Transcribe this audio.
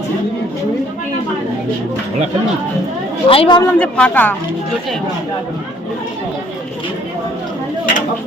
আমি ভাবলাম যে ফাঁকা।